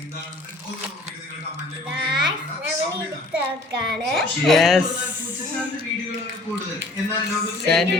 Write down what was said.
Guys, നമ്മൾ എടുത്ത് നോക്കാണ്. യെസ്. പൂച്ചസാറിന്റെ വീടുകളാണ് കൂടുതൽ. എന്നാൽ ലോകത്തിലെ സാൻഡി.